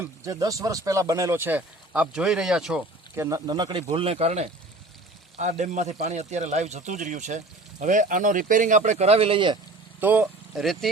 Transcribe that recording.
જે 10 વર્ષ પહેલાં બનેલો છે, આપ જોઈ રહ્યા છો કે નાનકડી ભૂલને કારણે આ ડેમમાંથી પાણી અત્યારે લાઈવ જતું જ રહ્યું છે. હવે આનો રિપેરિંગ આપણે કરાવી લઈએ તો રેતી.